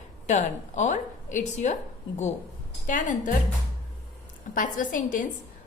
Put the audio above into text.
turn or it's your go. त्यानंतर पाचवं sentence.